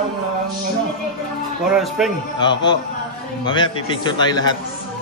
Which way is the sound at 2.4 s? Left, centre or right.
Centre.